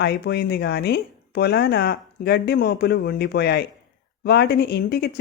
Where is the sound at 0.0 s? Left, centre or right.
Left.